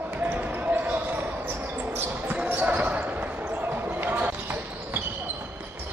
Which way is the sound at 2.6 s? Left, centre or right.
Right.